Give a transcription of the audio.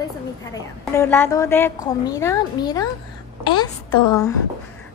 Es mi tarea. Al lado de comida, mira esto.